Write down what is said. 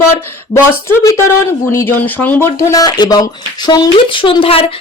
পর বস্ত্র বিতরণ, গুণীজন সংবর্ধনা এবং সঙ্গীত সন্ধ্যার।